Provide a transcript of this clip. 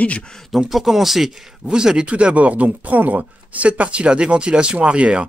Donc pour commencer, vous allez tout d'abord donc prendre cette partie-là des ventilations arrière.